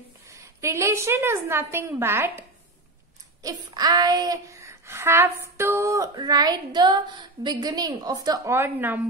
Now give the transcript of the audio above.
Relation is nothing but if I have to write the beginning of the odd number.